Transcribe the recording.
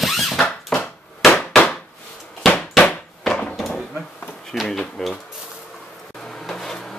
Excuse me. She made it move.